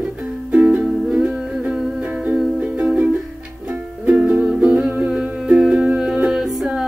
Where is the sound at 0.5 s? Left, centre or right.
Centre.